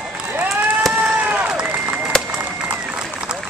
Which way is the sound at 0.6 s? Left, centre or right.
Right.